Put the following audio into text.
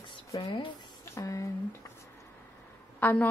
Express, and I'm not